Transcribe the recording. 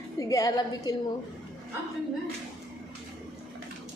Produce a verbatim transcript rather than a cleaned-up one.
Sige, Arabikin mo. Ah, na.